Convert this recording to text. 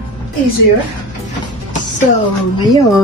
Easier. So, ngayon,